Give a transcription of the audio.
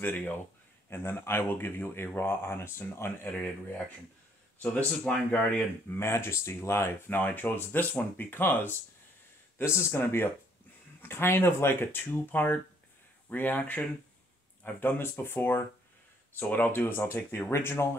Video, and then I will give you a raw, honest, and unedited reaction. So this is Blind Guardian Majesty Live. Now I chose this one because this is going to be a kind of like a two-part reaction. I've done this before, so what I'll do is I'll take the original.